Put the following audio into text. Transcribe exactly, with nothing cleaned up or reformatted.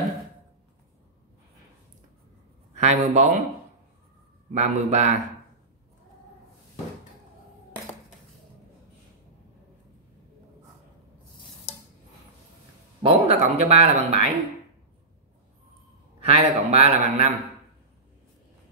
hai mươi bốn, ba mươi ba. bốn ta cộng cho ba là bằng bảy, hai ta cộng ba là bằng năm.